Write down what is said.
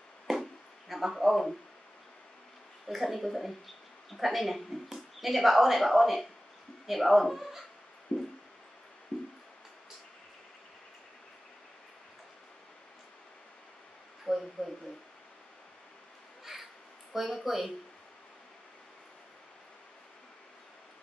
ណាបងប្អូន គួយខិតនេះ គួយខិតនេះ ខិតនេះ នេះ នេះបងអូន នេះបងអូន នេះ នេះបងអូន គួយ គួយ គួយ គួយ គួយ។